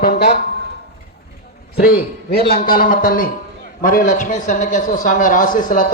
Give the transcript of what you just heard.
శ్రీ వీర్లంకాలమ్మ తల్లి మరియు లక్ష్మీ చెన్నకేశవ స్వామి వారి ఆశీస్సులతో.